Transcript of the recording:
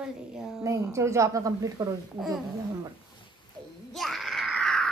नहीं, चलो जाओ अपना कंप्लीट करो जो भी है होमवर्क।